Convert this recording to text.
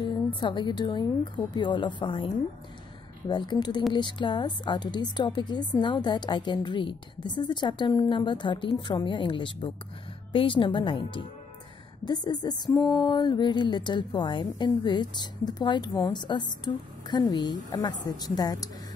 Students, how are you doing? Hope you all are fine. Welcome to the English class. Our today's topic is Now That I Can Read. This is the chapter number 13 from your English book, page number 90. This is a small, very little poem in which the poet wants us to convey a message that